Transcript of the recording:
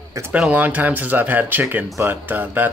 It's been a long time since I've had chicken, but that